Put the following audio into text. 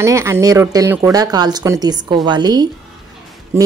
అన్ని రొట్టెలను కూడా కాల్చుకొని తీసుకోవాలి.